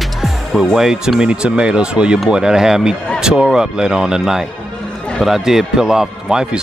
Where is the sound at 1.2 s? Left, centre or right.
Right.